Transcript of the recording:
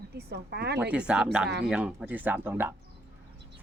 ที่สองป้า งวดที่สามดังที่ยังงวดที่สามต้องดัง